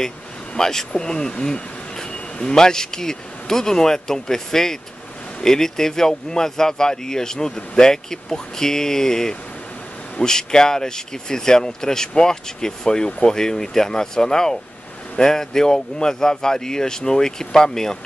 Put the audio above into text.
Mas que tudo não é tão perfeito, ele teve algumas avarias no deck, porque os caras que fizeram o transporte, que foi o Correio Internacional, né, deu algumas avarias no equipamento.